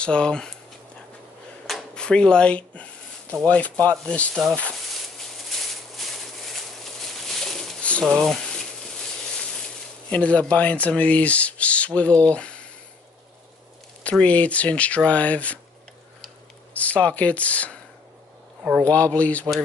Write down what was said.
So Freelite, the wife bought this stuff. So ended up buying some of these swivel 3/8 inch drive sockets or wobblies, whatever.